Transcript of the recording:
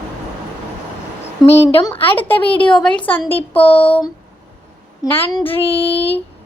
மீண்டும் அடுத்த வீடியோவில் சந்திப்போம். நன்றி.